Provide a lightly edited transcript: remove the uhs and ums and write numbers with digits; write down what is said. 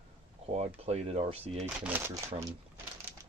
Quad-plated RCA connectors from